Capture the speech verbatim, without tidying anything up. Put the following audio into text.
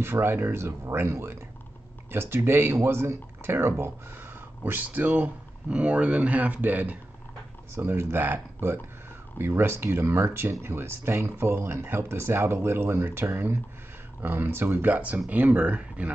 Riders of Wrenwood. Yesterday wasn't terrible. We're still more than half dead, so there's that. But we rescued a merchant who was thankful and helped us out a little in return. Um, so we've got some amber in